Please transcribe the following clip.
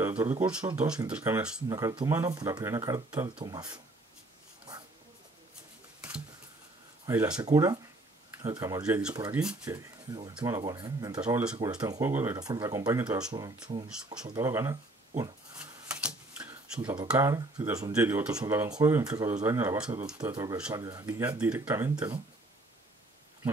Dos recursos, dos, intercambias una carta de tu mano por la primera carta de tu mazo. Bueno. Ahí la Secura. Ahí tenemos Jedis por aquí. Jedi. Luego encima lo pone, ¿eh? Mientras la Secura está en juego, la fuerza de la compañía, todos sus soldados gana 1. Soldado Car, si tienes un Jedi u otro soldado en juego, inflige 2 daño a la base de tu adversario. Aquí ya directamente, ¿no?